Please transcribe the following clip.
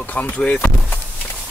Comes with.